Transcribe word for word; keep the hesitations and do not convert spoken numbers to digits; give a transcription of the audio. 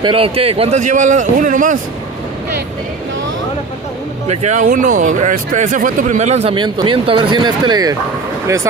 ¿Pero qué? ¿Cuántas lleva? La... Uno nomás. ¿Qué? No. Le falta uno. Le queda uno. Este, ese fue tu primer lanzamiento. A ver si en este le, le sale.